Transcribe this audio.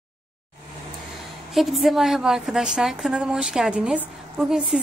Hepinize merhaba arkadaşlar. Kanalıma hoş geldiniz. Bugün